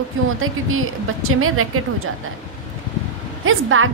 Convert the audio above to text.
क्यों होता है? क्योंकि बच्चे में रैकेट हो जाता है। His back.